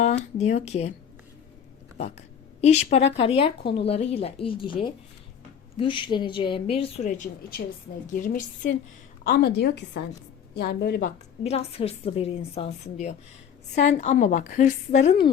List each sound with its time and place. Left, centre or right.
0.0 s a woman's voice: left
2.0 s a woman's voice: left
11.4 s a woman's voice: left